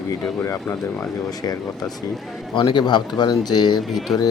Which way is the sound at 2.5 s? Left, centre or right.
Left.